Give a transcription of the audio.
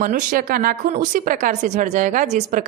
मनुष्य का नाखून उसी प्रकार से झड़ जाएगा जिस प्रकार।